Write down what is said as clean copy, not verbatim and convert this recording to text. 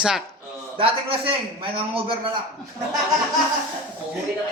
Sak. Dating lasing, may hangover na lang. Umuwi na.